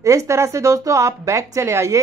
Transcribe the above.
इस तरह से दोस्तों आप बैक चले आइए।